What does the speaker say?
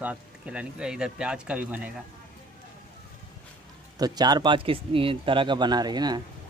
स्वाद के लाने के लिए इधर प्याज का भी बनेगा। तो 4-5 किस तरह का बना रही है ना।